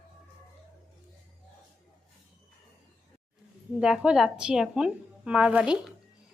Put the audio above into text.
দেখো যাচ্ছি এখন মার বাড়ি।